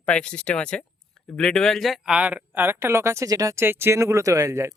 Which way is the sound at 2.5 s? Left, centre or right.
Right.